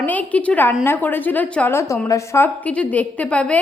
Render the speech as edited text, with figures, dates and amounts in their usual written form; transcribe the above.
অনেক কিছু রান্না করেছিল, চলো তোমরা সব কিছু দেখতে পাবে।